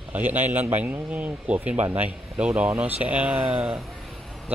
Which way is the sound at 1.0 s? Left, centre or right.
Right.